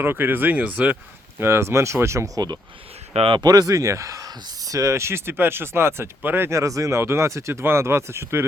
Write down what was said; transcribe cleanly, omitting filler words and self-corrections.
Широкій резині з зменшувачем ходу. По резині з 6,5 16, передня резина 11,2 на 24.